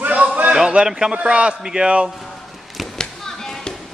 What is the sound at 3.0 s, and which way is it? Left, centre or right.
Chop, centre.